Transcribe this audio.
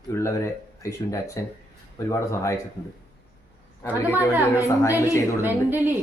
ഉള്ളവരെ ഐഷുവിന്റെ അച്ഛൻ ഒരുപാട് സഹായിച്ചിട്ടുണ്ട്. അവർക്കൊക്കെ വേണ്ടി ഓരോ സഹായങ്ങൾ ചെയ്തു കൊടുത്തിട്ടുണ്ട്. മെന്റലി.